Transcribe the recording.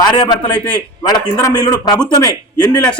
భార్యాభర్తలు అయితే వాళ్ళకి ఇందిరమ్మ ఇల్లును ప్రభుత్వమే ఎన్ని లక్షల.